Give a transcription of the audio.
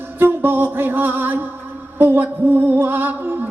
จงบอกให้หาย ปวดหัว